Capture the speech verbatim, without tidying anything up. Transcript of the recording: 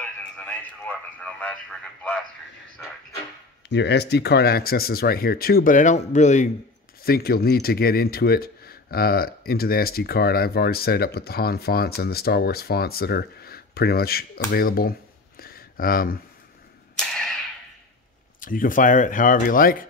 And ancient weapons are no match for a good blaster, you said. Your S D card access is right here too, but I don't really think you'll need to get into it, uh, into the S D card. I've already set it up with the Han fonts and the Star Wars fonts that are pretty much available. Um, you can fire it however you like.